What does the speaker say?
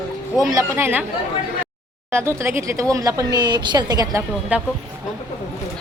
ओमला पण आहे ना, धोतरा घेतले तर ओमला पण मी एक शर्ट घेतला. दाखव दाखव.